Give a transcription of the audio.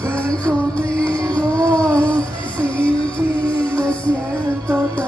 Ven conmigo, sin ti me siento.